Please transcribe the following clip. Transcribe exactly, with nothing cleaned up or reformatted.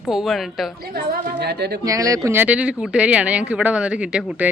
പോവാണ് കേട്ടോ. ഞങ്ങള് കുഞ്ഞാറ്റേന്റെ ഒരു കൂട്ടുകാരിയാണ്. ഞങ്ങൾക്ക് ഇവിടെ വന്നിട്ട് കിട്ടിയ കൂട്ടുകാരി.